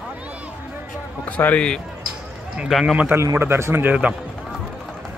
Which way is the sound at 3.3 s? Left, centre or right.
Right.